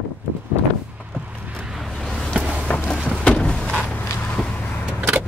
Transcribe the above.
(no speech)